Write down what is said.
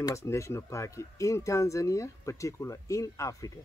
Famous national park in Tanzania, particular in Africa.